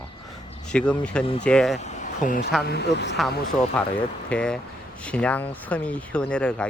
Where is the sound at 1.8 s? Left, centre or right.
Left.